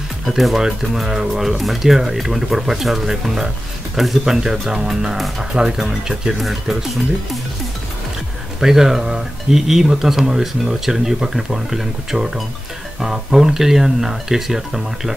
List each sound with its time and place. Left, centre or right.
0.3 s speech: centre
6.3 s speech: centre
8.5 s speech: centre